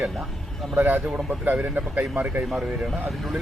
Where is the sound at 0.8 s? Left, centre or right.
Right.